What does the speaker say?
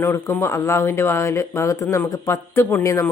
കൊടുക്കുമ്പോൾ അള്ളാഹുവിന്റെ ഭാഗത്തു നിന്ന് നമുക്ക് 10 പുണ്യം.